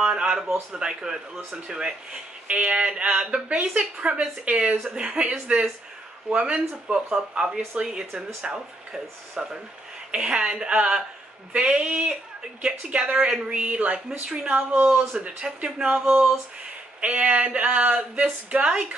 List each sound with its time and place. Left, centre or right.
0.0 s speech: centre
2.4 s speech: right
14.5 s speech: right
15.1 s speech: centre
17.0 s speech: right